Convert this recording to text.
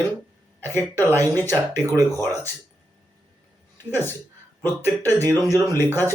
এক একটা লাইনে চারটে করে ঘর আছে, ঠিক আছে? প্রত্যেকটা যেরম যেরম লেখা আছে।